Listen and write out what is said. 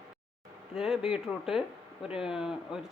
ഇത് ബീട്രൂട്ട് ഒരു